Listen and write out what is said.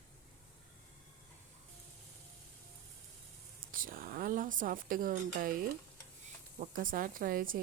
చాలా సాఫ్ట్గా ఉంటాయి. ఒక్కసారి ట్రై చేయండి.